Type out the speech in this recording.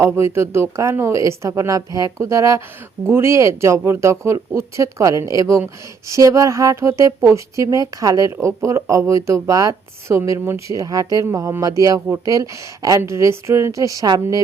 অবৈধ দোকান ও স্থাপনা ভ্যাকু দ্বারা গুঁড়িয়ে জবরদখল উচ্ছেদ করেন এবং সেবার হাট হতে পশ্চিমে খালের ওপর অবৈধ বাঁধ, সমীর মুন্সির হাটের মোহাম্মদিয়া হোটেল অ্যান্ড রেস্টুরেন্টের সামনে।